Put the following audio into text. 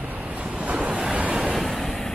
(no speech)